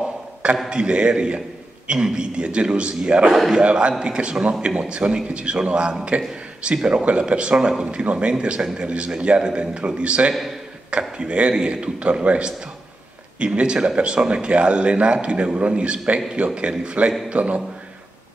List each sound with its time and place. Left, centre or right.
0.7 s a man's voice: right